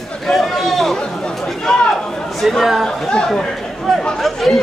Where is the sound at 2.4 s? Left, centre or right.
Centre.